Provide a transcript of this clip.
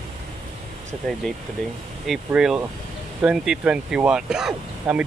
Sa tayo date today? April 2021. Kami.